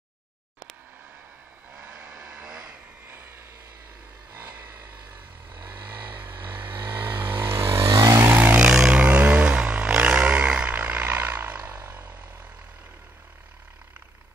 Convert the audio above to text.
(no speech)